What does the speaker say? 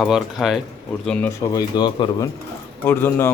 খাবার খায়, ওর জন্য সবাই দোয়া করবেন। ওর জন্য।